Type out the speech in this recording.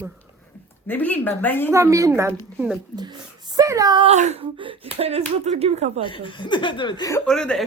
Ne bileyim ben yeni Tamam, yeniden. Şimdi. Selam. Enes Batur gibi kapattım. Evet. Orada.